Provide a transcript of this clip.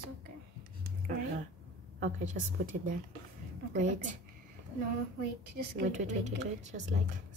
Okay. Right? Okay, just put it there. Wait. Okay, Okay. No, wait. Just wait, wait, wait, wait, wait. Just like.